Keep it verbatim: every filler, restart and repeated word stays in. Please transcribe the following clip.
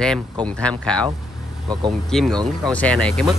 Xem, cùng tham khảo và cùng chiêm ngưỡng cái con xe này, cái mức.